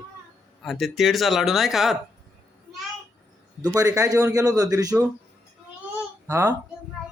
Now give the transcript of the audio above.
आणि ते तीळचा लाडू नाही खात? दुपारी काय जेवण केलं होतं त्रिशू? हा.